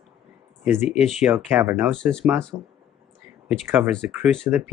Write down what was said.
is the ischiocavernosus muscle, which covers the crus of the